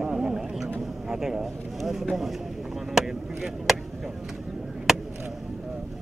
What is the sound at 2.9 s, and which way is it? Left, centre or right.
Speech, centre.